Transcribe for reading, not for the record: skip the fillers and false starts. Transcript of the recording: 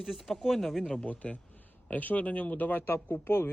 Якщо спокійно, він працює. А якщо на ньому давати тапку в пол, він